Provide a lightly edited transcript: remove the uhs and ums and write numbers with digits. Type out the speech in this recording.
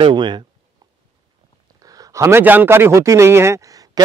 हुए हैं। हमें जानकारी होती नहीं है।